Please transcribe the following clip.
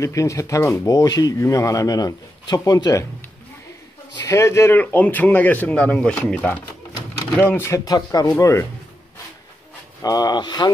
필리핀 세탁은 무엇이 유명하냐면은 첫 번째, 세제를 엄청나게 쓴다는 것입니다. 이런 세탁가루를 한